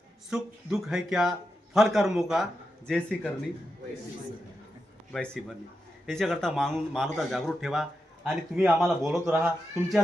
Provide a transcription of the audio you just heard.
सुख दुःख है क्या फल कर्मों का, जैसी करनी वैसी भरणी. याच्याकरता मानवता जागृत ठेवा आणि तुम्ही आम्हाला बोलत राहा तुमच्या.